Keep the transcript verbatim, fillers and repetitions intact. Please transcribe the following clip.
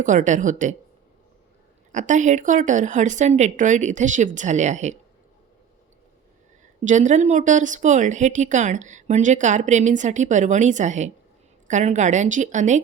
Quarter होते. आता headquarter Hudson Detroit इथे शिफ्ट झाले आहे. General Motors world हे ठिकाण म्हणजे कारप्रेमींसाठी पर्वणीच आहे, कारण गाड्यांची अनेक.